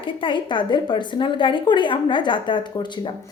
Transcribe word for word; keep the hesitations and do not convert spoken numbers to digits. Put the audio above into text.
তাই তাদের পার্সোনাল গাড়ি করেই আমরা যাতায়াত করছিলাম।